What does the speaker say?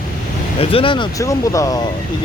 예전에는 지금보다 이게.